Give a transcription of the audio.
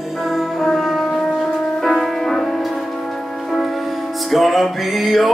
It's gonna be